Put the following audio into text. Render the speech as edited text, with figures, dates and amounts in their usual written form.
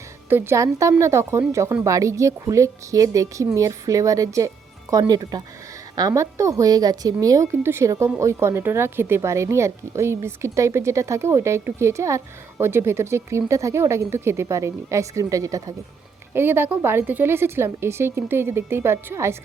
তো জানতাম না তখন, যখন বাড়ি গিয়ে খুলে খেয়ে দেখি মেয়ের ফ্লেভারের যে কর্নেটোটা, আমার তো হয়ে গেছে, মেয়েও কিন্তু সেরকম ওই কর্নেটোটা খেতে পারেনি আর কি। ওই বিস্কিট টাইপের যেটা থাকে ওইটা একটু খেয়েছে, আর ওর যে ভেতর যে ক্রিমটা থাকে ওটা কিন্তু খেতে পারেনি, আইসক্রিমটা যেটা থাকে। এদিকে দেখো বাড়িতে চলে এসেছিলাম, এসেই কিন্তু এই যে দেখতেই পাচ্ছ আইসক্রিম।